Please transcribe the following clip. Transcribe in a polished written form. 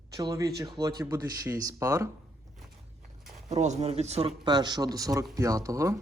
Чоловічих в лоті буде 6 пар. Розмір від 41 до 45.